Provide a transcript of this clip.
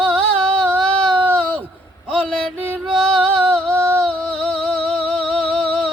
হলে।